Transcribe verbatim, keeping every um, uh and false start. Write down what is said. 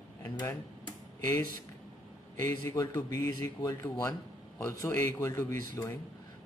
And when A is, A is equal to B is equal to one, also A equal to B is glowing.